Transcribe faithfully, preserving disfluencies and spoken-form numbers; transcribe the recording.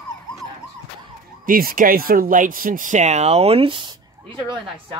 These guys are lights and sounds. These are really nice sounds.